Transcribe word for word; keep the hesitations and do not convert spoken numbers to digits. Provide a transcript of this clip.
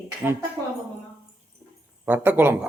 வத்த குழம்பு மாமா. வத்த குழம்பா?